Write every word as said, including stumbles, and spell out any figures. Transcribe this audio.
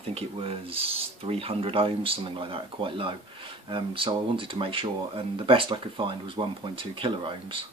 I think it was three hundred ohms, something like that, quite low. Um, so I wanted to make sure, and the best I could find was one point two kilo ohms.